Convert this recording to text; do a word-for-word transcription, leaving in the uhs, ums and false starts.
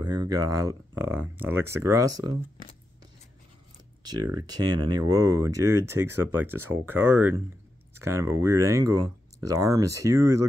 Here we got uh, Alexa Grasso. Jared Cannonier. Whoa, Jared takes up like this whole card. It's kind of a weird angle. His arm is huge. Look.